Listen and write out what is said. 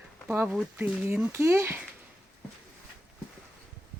Павутинки.